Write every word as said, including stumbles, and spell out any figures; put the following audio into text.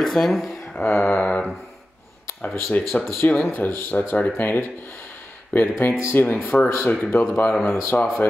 Everything, um, obviously except the ceiling, because that's already painted. We had to paint the ceiling first so we could build the bottom of the soffit.